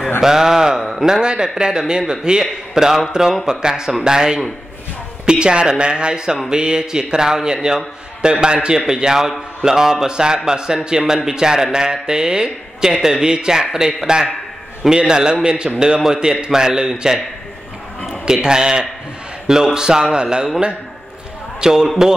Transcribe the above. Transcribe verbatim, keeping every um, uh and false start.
បើហ្នឹងហើយ ដែលព្រះដ៏មានវិភាកព្រះអង្គទ្រង់ប្រកាសសម្ដែងពិចារណាឲ្យសង្វាជាក្រោយញាតិញោម ទៅបានជាប្រយោជន៍ល្អប្រសើរ។ បើសិនជាមិនពិចារណាទេ ចេះតែវាចាក់ផ្ដេសផ្ដាស់។ មានឥឡូវមានជំនឿមួយទៀត អាត្មាលឺចេះ គេថាលោកសង្ឃឥឡូវណាចូលបួស។